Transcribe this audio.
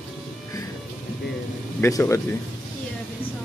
Besok berarti? Iya, besok.